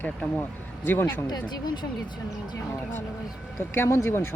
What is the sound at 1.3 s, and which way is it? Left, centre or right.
Speech, left.